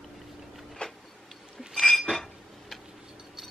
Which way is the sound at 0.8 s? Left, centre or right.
Left.